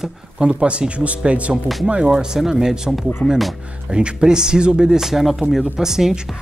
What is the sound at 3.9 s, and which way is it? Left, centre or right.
Speech, right.